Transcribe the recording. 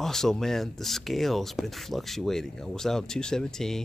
Also, man, the scale's been fluctuating. I was out 217.